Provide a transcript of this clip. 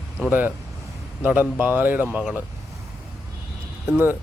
നമ്മുടെ നടൻ ബാലയുടെ മകള് ഇന്ന്.